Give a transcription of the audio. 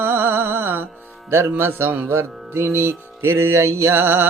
தர்ம சம்வர்த்தினி திரு ஐயா.